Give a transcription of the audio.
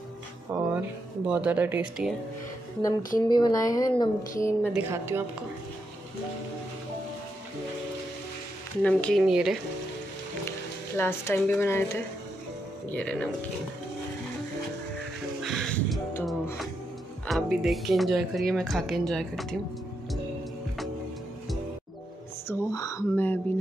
और बहुत ज़्यादा टेस्टी है। नमकीन भी बनाए हैं, नमकीन मैं दिखाती हूँ आपको। नमकीन ये रहे, लास्ट टाइम भी बनाए थे, ये रहे नमकीन। तो आप भी देख के एंजॉय करिए, मैं खा के एंजॉय करती हूँ। मैं अभी।